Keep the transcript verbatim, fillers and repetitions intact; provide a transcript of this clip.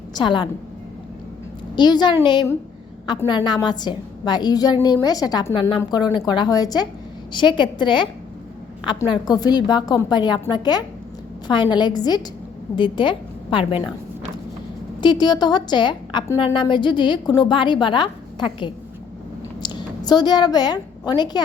চালান, user name আপনার নাম আছে বা ইউজার নেমে সেটা আপনার নামকরণে করা হয়েছে, সেক্ষেত্রে আপনার কফিল বা কোম্পানি আপনাকে ফাইনাল এক্সিট দিতে পারবে না। তৃতীয়ত হচ্ছে আপনার নামে যদি কোনো বাড়ি ভাড়া থাকে। সৌদি আরবে অনেকে।